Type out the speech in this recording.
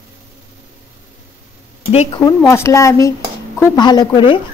দেখুন মশলা আমি খুব ভালো করে